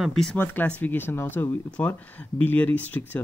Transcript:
Bismuth classification आउँछ for biliary stricture.